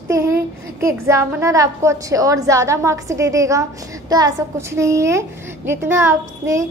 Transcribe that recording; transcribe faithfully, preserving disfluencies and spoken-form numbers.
हैं कि एग्जामिनर आपको अच्छे और ज़्यादा मार्क्स दे देगा, तो ऐसा कुछ नहीं है। जितने आपने।